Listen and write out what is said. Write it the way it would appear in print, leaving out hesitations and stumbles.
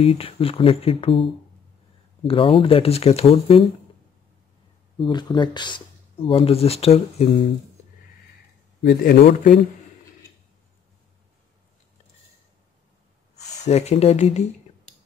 Lead will connect it to ground, that is cathode pin. We will connect one resistor in with anode pin. Second LED.